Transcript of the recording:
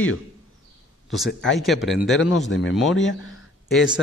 Entonces hay que aprendernos de memoria esa.